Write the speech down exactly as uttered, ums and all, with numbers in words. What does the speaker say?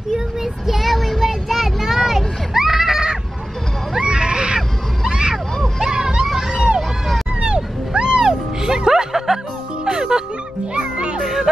You were scary with that knife. Ah!